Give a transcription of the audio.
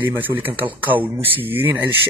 ولكن كنلقاو المسيرين على الشأن.